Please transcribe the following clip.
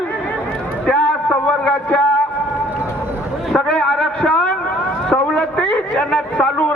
त्या संवर्गाच्या सगळे आरक्षण सवलती त्यांना चालू.